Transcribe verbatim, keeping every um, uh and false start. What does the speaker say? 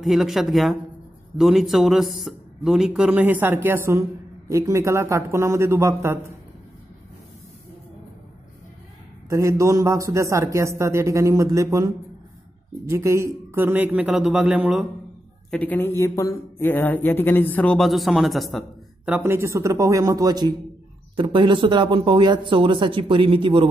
हे लक्षात घ्या, दोन्ही चौरस दोन्ही कर्ण हे सारखे असून एकमेकाला काटकोनामध्ये दुभागतात. तर हे दोन भाग सुद्धा सारखे असतात. या ठिकाणी मधले पण जे काही कर्ण एकमेकाला दुभागल्यामुळं या ठिकाणी हे पण या ठिकाणी सर्व बाजू समानच असतात. तर आपण याची सूत्र पाहूया महत्त्वाची. तर पहिलं सूत्र आपण पाहूया, चौरसाची परिमिती बरोबर.